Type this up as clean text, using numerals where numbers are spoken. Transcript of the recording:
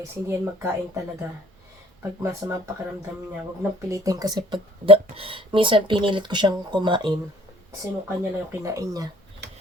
Hindi yan magkain talaga. Pag masama ang pakiramdam niya, huwag nang pilitin kasi minsan pinilit ko siyang kumain. Sinuka niya lang yung kinain niya.